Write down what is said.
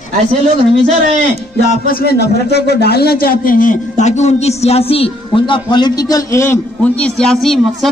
ऐसे लोग हमेशा रहे हैं जो आपस में नफरतों को डालना चाहते हैं ताकि उनकी सियासी, उनका पॉलिटिकल एम, उनकी सियासी मकसद।